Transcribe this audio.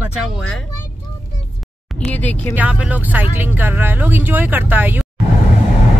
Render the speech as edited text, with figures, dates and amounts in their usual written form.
बचा हुआ है। ये देखिए यहाँ पे लोग साइकिलिंग कर रहा है, लोग एंजॉय करता है।